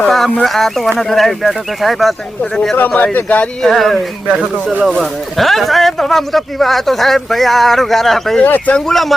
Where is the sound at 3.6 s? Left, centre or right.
Centre.